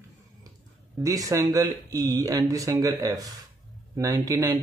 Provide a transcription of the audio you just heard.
This angle E and this angle F, 90 90.